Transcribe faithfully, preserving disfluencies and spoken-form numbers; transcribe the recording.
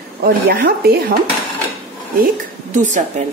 और यहाँ पे हम एक दूसरा पैन।